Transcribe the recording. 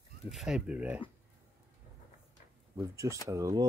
In February, we've just had a load.